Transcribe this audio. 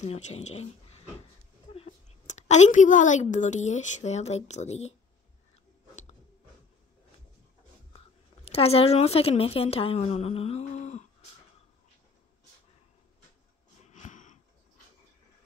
Not changing. I think people are like bloody-ish. They are like bloody. Guys, I don't know if I can make it in time. Oh, no, no, no, no.